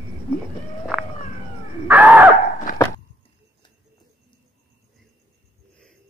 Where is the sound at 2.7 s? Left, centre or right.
Left.